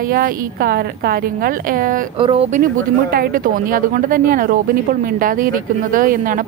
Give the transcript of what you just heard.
ഈ കാര്യങ്ങൾ റോബിന് ബുദ്ധിമുട്ടായിട്ട് തോന്നി. അതുകൊണ്ട് തന്നെയാണ് റോബിൻ ഇപ്പോൾ മിണ്ടാതെ ഇരിക്കുന്നത് എന്നാണ്.